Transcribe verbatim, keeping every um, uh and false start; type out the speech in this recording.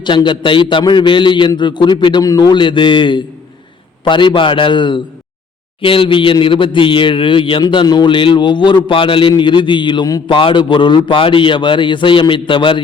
சங்கத்தை தமிழ் வேலி என்று குறிப்பிடும் நூல் எது? பரிபாடல். கேள்வி எண் இருபத்தி ஏழு. எந்த நூலில் ஒவ்வொரு பாடலின் இறுதியிலும் பாடுபொருள், பாடியவர், இசையமைத்தவர்.